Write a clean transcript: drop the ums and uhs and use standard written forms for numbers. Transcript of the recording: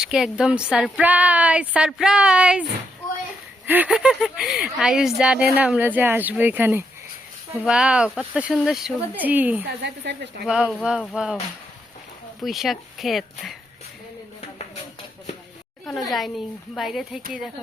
আজকে একদম surprise surprise. Ayush জানে না আমরা যে আসবো এখানে। ওয়াও, কত সুন্দর সবজি! Wow wow wow, পুঁইশাক ক্ষেত। এখনো যায়নি, বাইরে থেকেই দেখো।